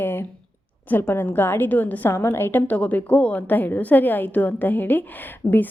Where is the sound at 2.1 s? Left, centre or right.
Left.